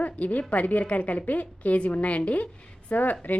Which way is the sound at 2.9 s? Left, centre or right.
Left.